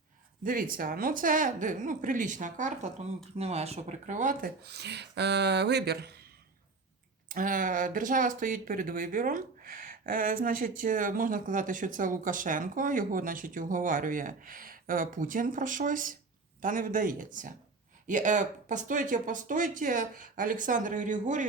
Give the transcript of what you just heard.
Дивіться, ну це, ну, прилічна карта, тому тут немає що прикривати. Вибір. Держава стоїть перед вибіром. Значить, можна сказати, що це Лукашенко, його, значить, уговарює Путін про щось, та не вдається. Постойте, постойте, Олександр Григорьевич.